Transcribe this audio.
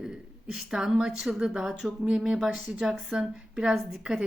İştahın mı açıldı? Daha çok mu yemeye başlayacaksın? Biraz dikkat.